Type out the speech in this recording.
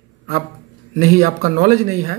आप नहीं, आपका नॉलेज नहीं है।